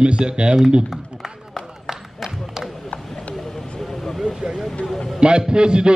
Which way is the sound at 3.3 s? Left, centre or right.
Centre.